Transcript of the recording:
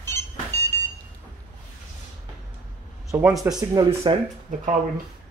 So once the signal is sent, the car will